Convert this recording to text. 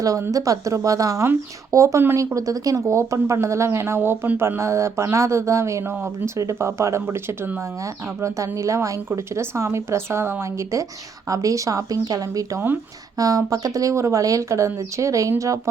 வந்து 10 ரூபா தான். ஓப்பன் பண்ணி கொடுத்ததுக்கு எனக்கு ஓப்பன் பண்ணதெல்லாம் வேணாம், ஓப்பன் பண்ணாதது தான் வேணும் அப்படின்னு சொல்லிட்டு பாப்பா அடம் பிடிச்சிட்டு இருந்தாங்க. அப்புறம் தண்ணிலாம் வாங்கி குடிச்சிட்டு சாமி பிரசாதம் வாங்கிட்டு அப்படியே ஷாப்பிங் கிளம்பிட்டோம். பக்கத்துலேயே ஒரு வளையல் கடை இருந்துச்சு. ரெயின்ட்ராப்.